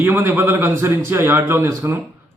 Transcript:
నియమ నిబంధనలకు అనుసరించి ఆ యార్డ్లో ఉన్న ఇసుకను.